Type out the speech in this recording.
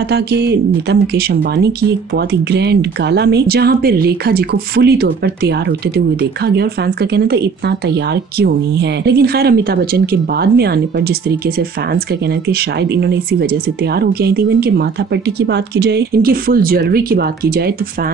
था कि नीता मुकेश अंबानी की एक बहुत ही ग्रैंड गाला में जहां पे रेखा जी को फुली तौर पर तैयार होते हुए देखा गया और फैंस का कहना था इतना तैयार क्यों हुई है। लेकिन खैर अमिताभ बच्चन के बाद में आने पर जिस तरीके से फैंस का कहना है कि शायद इन्होंने इसी वजह से तैयार हो गया थी। इनके माथा पट्टी की बात की जाए, इनकी फुल ज्वेलरी की बात की जाए तो फैंस।